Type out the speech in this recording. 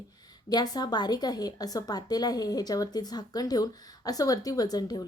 Gas हा बारीक आहे, असं पातेल आहे, ह्याच्यावरती झाकण ठेवून असं वरती वजन ठेवलं.